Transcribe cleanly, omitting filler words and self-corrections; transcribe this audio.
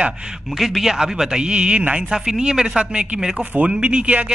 मुकेश भैया अभी बताइए, ये नाइंसाफी नहीं है मेरे साथ में कि मेरे को फोन भी नहीं किया गया?